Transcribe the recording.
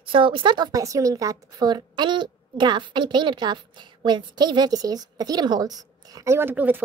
So we start off by assuming that for any graph, any planar graph with k vertices, the theorem holds, and we want to prove it.